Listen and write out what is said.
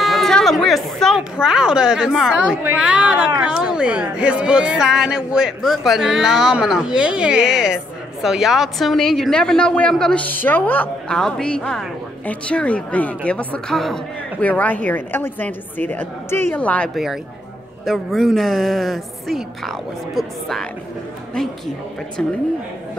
Tell them we're so proud of him, aren't we? So proud of Coley. His book signing went phenomenal. Yes. Yes. So y'all tune in. You never know where I'm going to show up. I'll be at your event. Give us a call. We're right here in Alexandria City, Adelia Library, the Runa C. Powers book signing. Thank you for tuning in.